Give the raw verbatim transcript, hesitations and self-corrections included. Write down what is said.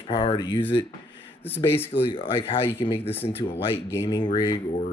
Power to use it. This is basically like how you can make this into a light gaming rig or